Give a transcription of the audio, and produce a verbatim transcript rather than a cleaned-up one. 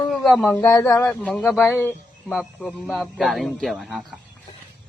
મંગા મંગાભાઈ માફ માફ તારે એમ કહેવાય. હા ખા.